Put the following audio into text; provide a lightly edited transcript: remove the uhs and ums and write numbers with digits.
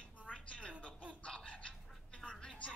Written in the book, everything written.